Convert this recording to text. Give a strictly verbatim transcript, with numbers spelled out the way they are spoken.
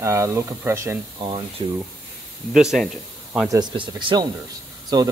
uh, low compression onto this engine, onto specific cylinders. So the